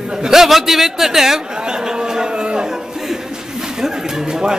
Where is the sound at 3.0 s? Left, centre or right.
Centre.